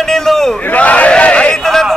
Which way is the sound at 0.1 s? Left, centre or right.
Centre.